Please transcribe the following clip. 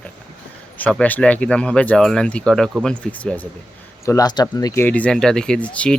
টাকা। শপে আসলে একই দাম হবে, যা অনলাইন থেকে অর্ডার করবেন ফিক্স প্রাইস হবে। তো লাস্ট আপনাদেরকে এই ডিজাইনটা দেখিয়ে দিচ্ছি।